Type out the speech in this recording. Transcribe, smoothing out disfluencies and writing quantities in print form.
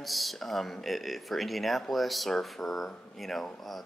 For Indianapolis or for, you know,